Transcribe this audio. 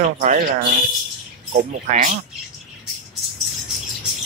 Không phải là cùng một hãng.